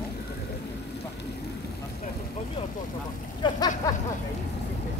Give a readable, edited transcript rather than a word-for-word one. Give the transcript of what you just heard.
Pas mieux, attends, ça va.